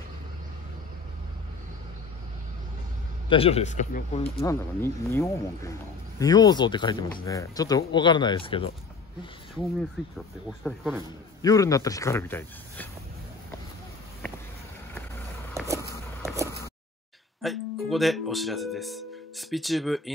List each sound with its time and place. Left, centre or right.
3.3 s speech: centre
4.4 s speech: centre
10.6 s a man's voice: centre
11.4 s speech: centre
16.2 s a sound: centre
17.4 s speech: centre